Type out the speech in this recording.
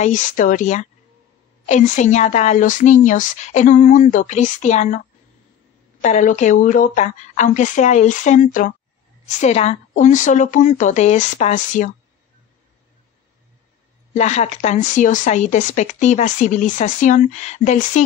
Historia, enseñada a los niños en un mundo cristiano, para lo que Europa, aunque sea el centro, será un solo punto de espacio. La jactanciosa y despectiva civilización del siglo.